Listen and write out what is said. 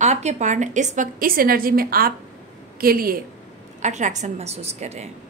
आपके पार्टनर इस वक्त इस एनर्जी में आपके लिए अट्रैक्शन महसूस कर रहे हैं।